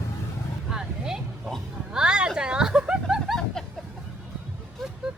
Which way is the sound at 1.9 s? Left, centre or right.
Centre.